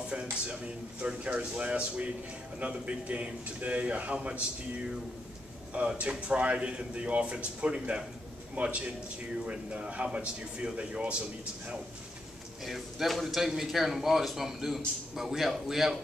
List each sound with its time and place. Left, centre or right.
1.0 s a man's voice: right
5.8 s a man's voice: right
12.6 s speech: centre